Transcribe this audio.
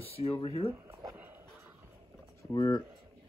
See over here, we're